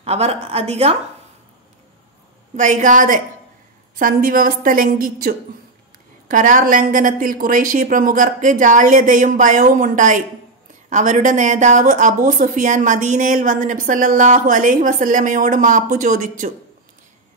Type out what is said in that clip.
അവർ അധികം വൈകാതെ സന്ധിവ്യവസ്ഥ ലംഘിച്ചു. കരാർ ലംഘനത്തിൽ ഖുറൈശി പ്രമുഖർക്ക് ജാള്യതയും ഭയവുമുണ്ടായി. അവരുടെ നേതാവ് അബൂ സുഫിയാൻ മദീനയിൽ വന്ന് നബി സല്ലല്ലാഹു അലൈഹി വസല്ലമയോട് മാപ്പു ചോദിച്ചു.